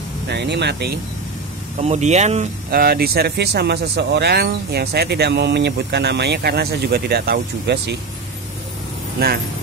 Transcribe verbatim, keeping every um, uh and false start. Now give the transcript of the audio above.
Nah, ini mati. Kemudian e, diservis sama seseorang yang saya tidak mau menyebutkan namanya karena saya juga tidak tahu juga sih. Nah,